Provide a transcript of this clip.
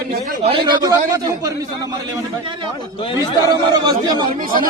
અરે, રજૂઆત માટે હું પરમિશન અમારે લેવાની ભાઈ? વિસ્તાર અમારો, વસ્તી અમારી.